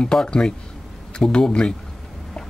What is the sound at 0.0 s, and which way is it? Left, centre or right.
Speech, centre.